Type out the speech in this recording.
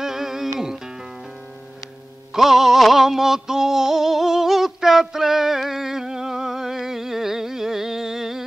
Como tú te atreves.